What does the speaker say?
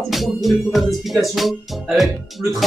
Pour les premières explications avec le travail.